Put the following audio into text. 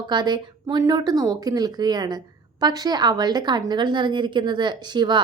നോക്കാതെ മുന്നോട്ട് നോക്കി നിൽക്കുകയാണ്. പക്ഷേ അവളുടെ കണ്ണുകൾ നിറഞ്ഞിരിക്കുന്നത് ശിവ.